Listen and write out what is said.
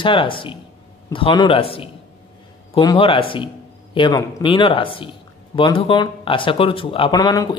ରାଶି, ଧନୁ ରାଶି, କୁମ୍ଭ ରାଶି ଏବଂ ମୀନ ରାଶି। ବନ୍ଧୁଗଣ, ଆଶା କରୁଛୁ ଆପଣମାନଙ୍କୁ।